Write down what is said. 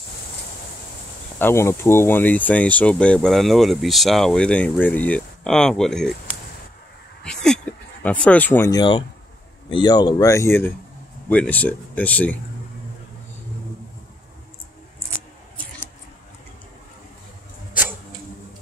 I want to pull one of these things so bad, but I know it'll be sour. It ain't ready yet. Ah, what the heck. My first one, y'all. And y'all are right here to witness it. Let's see.